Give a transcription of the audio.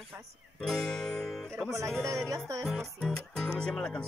Es fácil. Pero con la ayuda de Dios todo es posible. ¿Cómo se llama la canción?